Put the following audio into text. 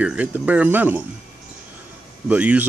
At the bare minimum. But usually